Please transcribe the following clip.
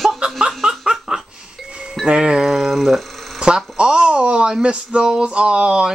And clap. Oh, I missed those. Oh, I